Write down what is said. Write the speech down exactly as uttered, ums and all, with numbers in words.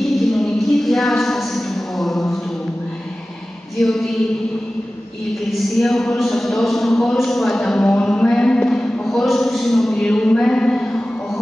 Κοινωνική διάσταση του χώρου αυτού. Διότι η Εκκλησία, ο χώρος αυτός, είναι ο χώρος που ανταμώνουμε, ο χώρος που συνομιλούμε, ο